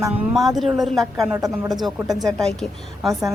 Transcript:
അമ്മാതിരിയുള്ളൊരു ലക്കാണ് കേട്ടോ നമ്മുടെ ജോക്കുട്ടൻ ചേട്ടായിക്ക്. അവസാനം.